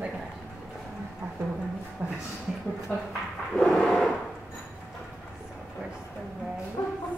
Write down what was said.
I can actually put it down. あ、そうだね。私。 So where's the rice?